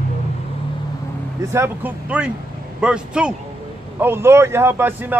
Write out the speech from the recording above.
It's Habakkuk 3, verse 2. Oh Lord, Yahweh Shem.